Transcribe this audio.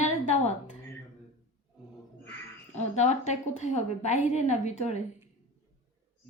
দাওয়াত। ও, দাওয়াতটা কোথায় হবে, বাইরে না ভিতরে?